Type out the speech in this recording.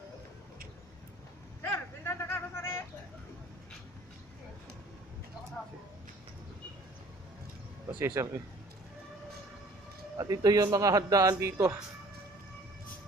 Sir, pinta ka sir. Kasi sir. At ito yung mga handaan dito.